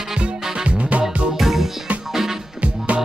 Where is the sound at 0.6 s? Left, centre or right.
Right.